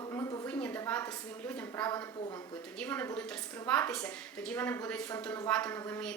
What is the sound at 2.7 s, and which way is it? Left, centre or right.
A woman's voice, centre.